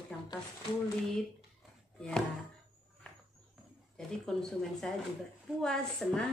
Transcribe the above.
Yang tas kulit ya. Jadi konsumen saya juga puas, senang.